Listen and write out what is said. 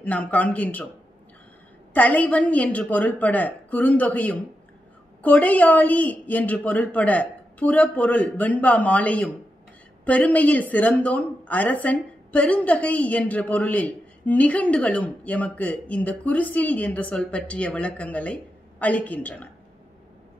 நாம் காண்கின்றோம். தலைவன் என்று பொருள்பட குறுந்தொகையும், கொடையாளி என்று பொருள்பட புறப்பொருள் வெண்பா மாலையும், பெருமையில் சிறந்தோன், அரசன், பெருந்தகை என்ற பொருளில் நிகண்டுகளும் எமக்கு இந்த குரிசில் என்ற சொல் பற்றிய விளக்கங்களை அளிக்கின்றன.